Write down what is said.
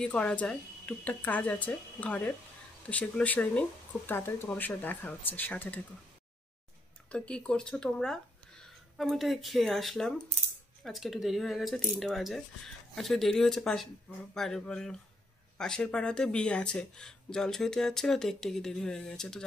করা যায়, টুকটাক কাজ আছে ঘরের, তো সেগুলো সেরে নিই। খুব তাড়াতাড়ি তোমাদের সাথে দেখা হচ্ছে, সাথে থেকো। তো কি করছো তোমরা? আমি তো খেয়ে আসলাম। আজকে একটু দেরি হয়ে গেছে, 3টে বাজে। আজকে দেরি হয়েছে, মানে পাশের পাড়াতে বিয়ে আছে, জল সইতে যাচ্ছিল, দেখতে গিয়ে দেরি হয়ে গেছে। তো।